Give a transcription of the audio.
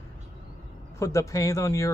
Put the paint on your